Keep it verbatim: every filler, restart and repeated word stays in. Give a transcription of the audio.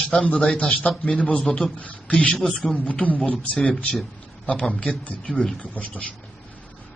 Таштандыдай таштап мени боздотуп, кыйшык өскөн бутум болуп себепчи, апам кетти түбөлүккө коштошуп.